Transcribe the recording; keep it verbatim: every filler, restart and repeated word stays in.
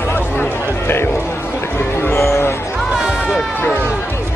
Teo.